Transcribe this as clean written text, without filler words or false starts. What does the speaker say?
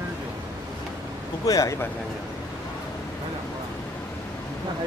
不贵啊，139。